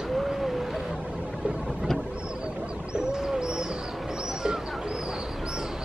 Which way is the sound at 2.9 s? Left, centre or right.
Centre.